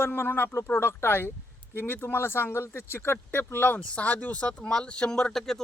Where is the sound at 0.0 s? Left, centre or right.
Left.